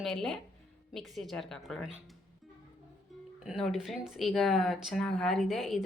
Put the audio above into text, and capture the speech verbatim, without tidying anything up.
ಮೇಲೆ ಮಿಕ್ಸಿ ಜಾರ್ಗೆ ಹಾಕೊಳ್ಳೋಣ. ನೋಡಿ ಫ್ರೆಂಡ್ಸ್, ಈಗ ಚೆನ್ನಾಗಿ ಆರಿದೆ ಇದು.